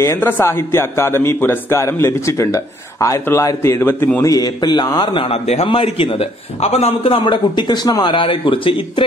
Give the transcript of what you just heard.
കേന്ദ്ര സാഹിത്യ അക്കാദമി പുരസ്കാരം ലഭിച്ചിട്ടുണ്ട്. 1973 ഏപ്രിൽ 6-നാണ് അദ്ദേഹം മരിക്കുന്നത്. അപ്പൊ നമുക്ക് നമ്മുടെ കുട്ടിക്കൃഷ്ണ മാരാരെ കുറിച്ച് ഇത്ര